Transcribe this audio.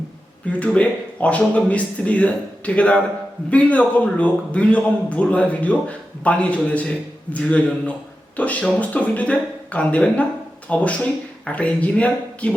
ইউটিউবে অসংখ্য মিস্ত্রি, ঠিকাদার, বিভিন্ন রকম লোক বিভিন্ন রকম ভুলভাল ভিডিও বানিয়ে চলেছে ভিউয়ের জন্য। তো সমস্ত ভিডিওতে কান দেবেন না। অবশ্যই একটা ইঞ্জিনিয়ার কী।